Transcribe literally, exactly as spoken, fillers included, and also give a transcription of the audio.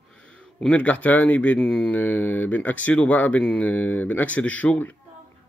ونرجع تاني بن بنأكسده بقى، بن بنأكسد الشغل.